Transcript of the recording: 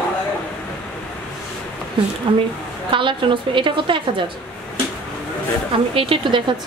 আমি কালো একটা নোজ, এটা কত? 1000। আমি এইটা একটু দেখাচ্ছি।